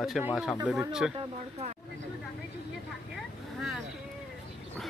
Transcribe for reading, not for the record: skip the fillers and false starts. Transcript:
আছে, মা সামলে নিচ্ছে।